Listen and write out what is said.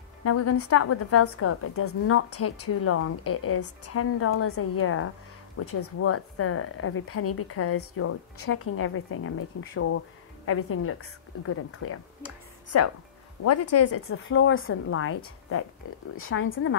Now we're going to start with the Velscope. It does not take too long. It is $10 a year, which is worth every penny because you're checking everything and making sure everything looks good and clear. Yes. So what it is, it's a fluorescent light that shines in the